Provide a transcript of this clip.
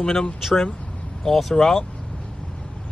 Aluminum trim all throughout.